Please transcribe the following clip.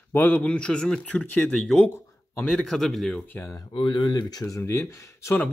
Bu arada bunun çözümü Türkiye'de yok. Amerika'da bile yok yani. Öyle bir çözüm değil. Sonra.